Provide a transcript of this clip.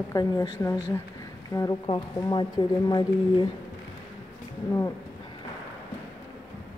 Конечно же, на руках у матери Марии. Ну,